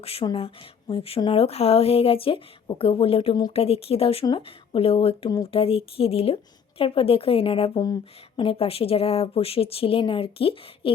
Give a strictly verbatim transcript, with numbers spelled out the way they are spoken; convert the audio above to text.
সোনা, ময়ূখ সোনারও খাওয়া হয়ে গেছে। ওকেও বললো একটু মুখটা দেখিয়ে দাও সোনা, বলে ও একটু মুখটা দেখিয়ে দিল। তারপর দেখো এনারা মানে পাশে যারা বসেছিলেন আর কি।